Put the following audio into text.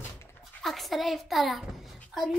Aksara iftara.